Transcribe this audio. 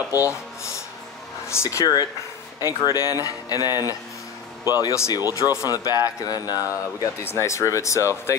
Secure it, anchor it in, and then, well, you'll see, we'll drill from the back, and then we got these nice rivets. So thank